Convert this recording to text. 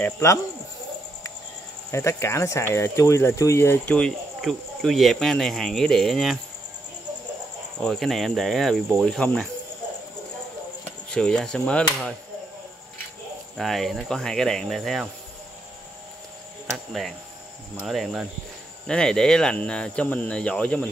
Đẹp lắm. Đây, tất cả nó xài là chui dẹp nha, này hàng nghĩa địa nha. Ôi cái này em để bị bụi không nè, sườn ra sẽ mới thôi. Đây nó có hai cái đèn đây thấy không, tắt đèn mở đèn lên. Cái này để lành cho mình dọi cho mình.